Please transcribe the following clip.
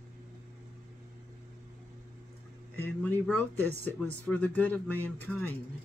And when he wrote this, it was for the good of mankind.